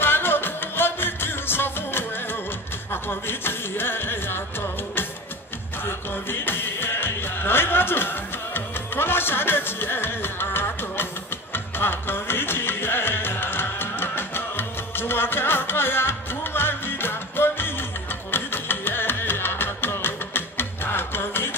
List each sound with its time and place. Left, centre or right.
0.0 s music: left